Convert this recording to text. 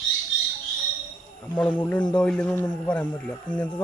മുളങ്കൂടിലുണ്ടോ ഇല്ലെന്നൊന്നും നമുക്ക് പറയാൻ പറ്റില്ല. അപ്പം ഇങ്ങനത്തെ.